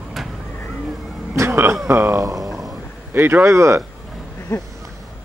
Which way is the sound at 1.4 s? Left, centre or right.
Right.